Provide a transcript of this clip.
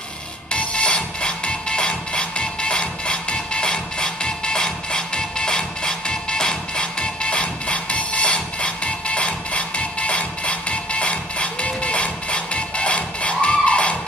(no speech)